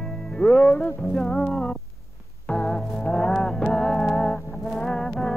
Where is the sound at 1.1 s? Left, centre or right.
Centre.